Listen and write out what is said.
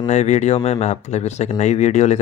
नए वीडियो में मैं आपके लिए फिर से एक नई वीडियो लेकर।